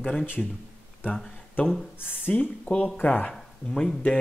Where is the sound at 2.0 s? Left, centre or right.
Left.